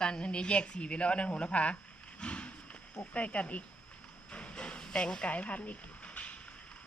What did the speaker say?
กันอันนี้แยกสีไปแล้วอันนั้นโหระพา ปลูกใกล้กันอีก แต่งกายพันธุ์อีก